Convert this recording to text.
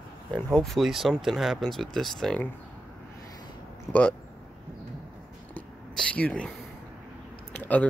And hopefully something happens with this thing. But, excuse me. Other